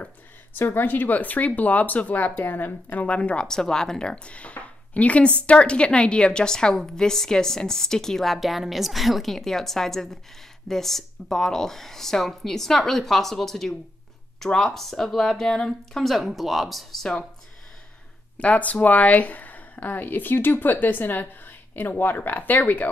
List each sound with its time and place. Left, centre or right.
0.6 s speech: left
3.4 s speech: centre
18.4 s speech: left